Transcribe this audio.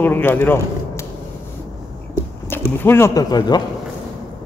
그런 게 아니라 뭐 소리 났다 할까 얘들아?